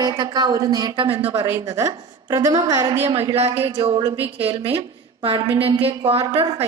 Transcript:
പറയത്തക്ക ഒരു നേട്ടം എന്ന് പറയുന്നത് പ്രഥമ ഭാരതീയ മഹിളാ ഹെ ജോ Olympic Khel may badminton K quarter.